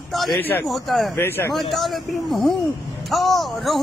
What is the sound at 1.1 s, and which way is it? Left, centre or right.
Speech, left.